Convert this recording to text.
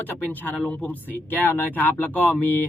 จะเป็นชาญรงค์พรหมศรีแก้วนะครับ แล้วก็มี